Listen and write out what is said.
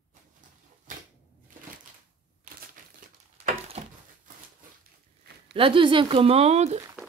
La deuxième commande,